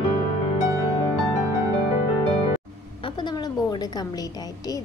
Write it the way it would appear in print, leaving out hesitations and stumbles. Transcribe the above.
അപ്പോൾ നമ്മൾ board complete ആയിട്ട്.